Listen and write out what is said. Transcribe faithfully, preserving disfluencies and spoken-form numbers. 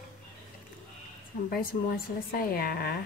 Sampai semua selesai ya.